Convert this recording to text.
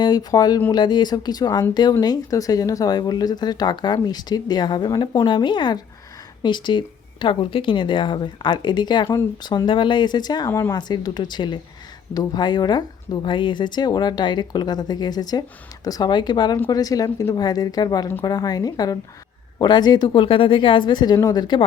ওই ফল মূলাদি এসব কিছু আনতেও নেই। তো সেই জন্য সবাই বললো যে তাহলে টাকা মিষ্টি দেওয়া হবে, মানে প্রণামি আর মিষ্টি ঠাকুরকে কিনে দেওয়া হবে। আর এদিকে এখন সন্ধ্যাবেলায় এসেছে আমার মাসির দুটো ছেলে, দু ভাই, ওরা দু ভাই এসেছে, ওরা ডাইরেক্ট কলকাতা থেকে এসেছে। তো সবাইকে বারণ করেছিলাম, কিন্তু ভাইদেরকে আর বারণ করা হয়নি, কারণ ওরা যেহেতু কলকাতা থেকে আসবে সেজন্য ওদেরকে।